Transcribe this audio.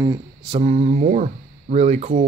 Some more really cool.